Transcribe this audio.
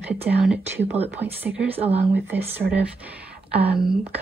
Put down two bullet point stickers along with this sort of